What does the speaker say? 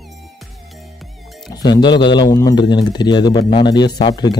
So எந்த அளவுக்கு அதெல்லாம் உண்மைன்றது எனக்கு தெரியாது. பட் நான் நிறைய சாப்பிட்ருக்கேன்.